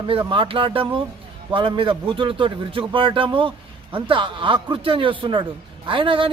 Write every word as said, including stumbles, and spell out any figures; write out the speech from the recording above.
మీద మాట్లాడడము, వాళ్ళ మీద బూతులతో విరుచుకుపడటము, అంత ఆకృత్యం చేస్తున్నాడు. అయినా కానీ.